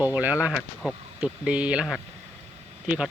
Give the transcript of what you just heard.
แล้วรหัส6.D รหัส ที่เขา